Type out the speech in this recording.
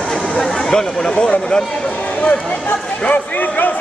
Don, lapo-lapo, Ramadan. Go, Steve, go!